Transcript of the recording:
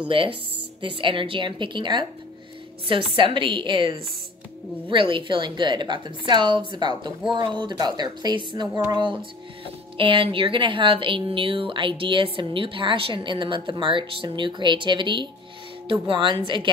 Bliss, this energy I'm picking up. So somebody is really feeling good about themselves, about the world, about their place in the world. And you're going to have a new idea, some new passion in the month of March, some new creativity. The wands again.